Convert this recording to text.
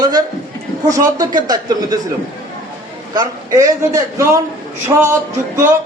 কলেজের কোষাধ্যক্ষের দায়িত্বের মধ্যে ছিল। কারণ এ যদি একজন সৎ যোগ্য।